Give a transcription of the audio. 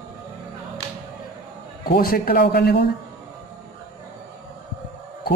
කෝසෙක් කළ අවකලනය කොහොමද?